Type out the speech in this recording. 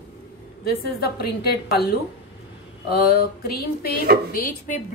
This is the printed pallu. Cream पे, beige पे।